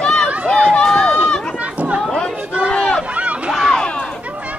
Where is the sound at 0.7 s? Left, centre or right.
Centre.